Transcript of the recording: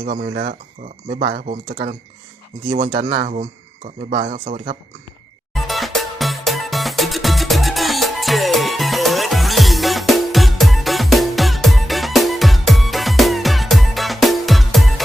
ก็ไม่มีแล้วก็บ๊ายบายครับผมเจอกันอีกทีวันจันทร์หน้าครับผมก็บ๊ายบายครับสวัสดีครับ DJ Earth Remix.